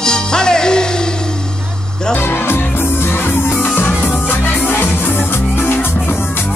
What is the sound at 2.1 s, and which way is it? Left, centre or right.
Music, left.